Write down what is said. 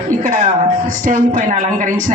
ఇక్కడ స్టేజ్ పైన అలంకరించిన.